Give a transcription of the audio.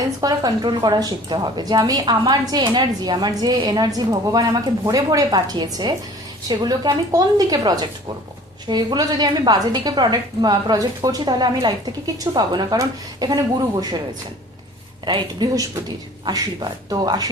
করা, কন্ট্রোল করা শিখতে হবে যে আমি আমার যে এনার্জি ভগবান আমাকে ভরে ভরে পাঠিয়েছে, সেগুলোকে আমি কোন দিকে প্রজেক্ট করব। সেগুলো যদি আমি বাজে দিকে প্রজেক্ট করছি, তাহলে আমি লাইফ থেকে কিচ্ছু পাবো না। কারণ এখানে গুরু বসে রয়েছেন, রাইট? বৃহস্পতির আশীর্বাদ তো।